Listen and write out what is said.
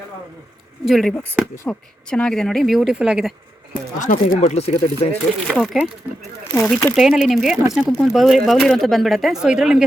Jewellery box, okay. ಚೆನ್ನಾಗಿದೆ ನೋಡಿ, beautiful ಆಗಿದೆ. ಅರ್ಶಿನ ಕುಂಕುಮ ಬಟ್ಲು ಸಿಗುತ್ತೆ designs. Okay, with ಟ್ರೇನಲ್ಲಿ ನಿಮಗೆ ಅರ್ಶಿನ ಕುಂಕುಮ ಬೌಲ್ ಇರುವಂಥದ್ದು ಬಂದ್ಬಿಡುತ್ತೆ. ಸೊ ಇದರಲ್ಲಿ ನಿಮಗೆ.